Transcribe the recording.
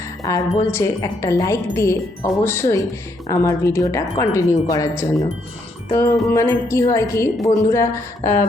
আর বলছে একটা লাইক দিয়ে অবশ্যই আমার ভিডিওটা কন্টিনিউ করার জন্য। তো মানে কি হয় কি বন্ধুরা,